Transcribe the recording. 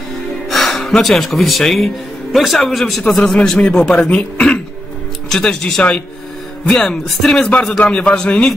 No ciężko, widzicie. No i chciałbym, żebyście to zrozumieli, że mi nie było parę dni. Czy też dzisiaj. Wiem, stream jest bardzo dla mnie ważny.